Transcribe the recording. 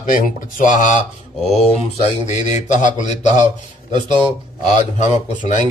हुं स्वाहा। ओम सैं देवता कुलदेवता। दोस्तों आज हम आपको सुनाएंगे।